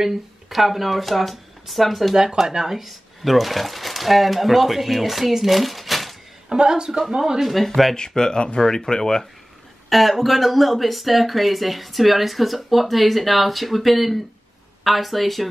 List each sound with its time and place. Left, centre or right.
0.0 s speech: centre
2.4 s speech: right
2.7 s speech: centre
6.5 s speech: right
7.6 s speech: centre
8.2 s speech: left
9.8 s speech: centre